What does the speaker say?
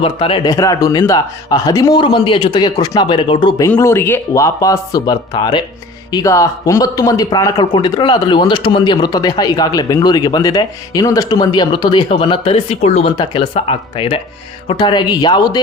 ಬರ್ತಾರೆ. ಡೆಹ್ರಾಡೂನ್ನಿಂದ ಆ 13 ಮಂದಿಯ ಜೊತೆಗೆ ಕೃಷ್ಣ ಬೈರೇಗೌಡರು ಬೆಂಗಳೂರಿಗೆ ವಾಪಸ್ ಬರ್ತಾರೆ. ಈಗ 9 ಮಂದಿ ಪ್ರಾಣ ಕಳ್ಕೊಂಡಿದ್ರಲ್ಲ, ಅದರಲ್ಲಿ ಒಂದಷ್ಟು ಮಂದಿಯ ಮೃತದೇಹ ಈಗಾಗಲೇ ಬೆಂಗಳೂರಿಗೆ ಬಂದಿದೆ. ಇನ್ನೊಂದಷ್ಟು ಮಂದಿಯ ಮೃತದೇಹವನ್ನು ತರಿಸಿಕೊಳ್ಳುವಂಥ ಕೆಲಸ ಆಗ್ತಾ ಇದೆ. ಒಟ್ಟಾರೆಯಾಗಿ ಯಾವುದೇ